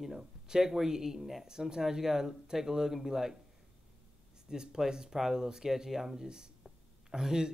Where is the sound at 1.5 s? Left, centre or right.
Right.